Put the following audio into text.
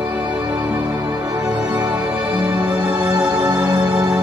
(no speech)